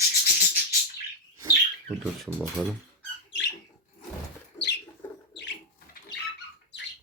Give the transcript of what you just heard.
Bu dursun bakalım.